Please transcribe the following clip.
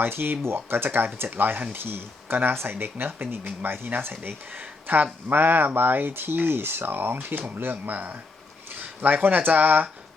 ที่บวกก็จะกลายเป็น 700 ทันที ก็น่าใส่ deck เนอะเป็นอีกหนึ่งใบที่น่าใส่ deck ถัดมาใบที่ 2 ที่ผมเลือกมา หลายคนอาจจะ